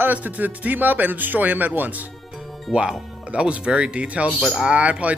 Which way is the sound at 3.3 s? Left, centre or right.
Right.